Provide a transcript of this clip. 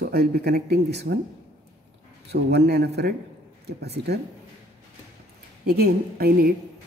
So I will be connecting this one. So 1 nanofarad capacitor. Again I need